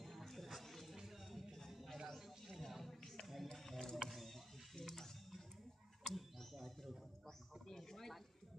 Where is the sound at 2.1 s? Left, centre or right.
Centre.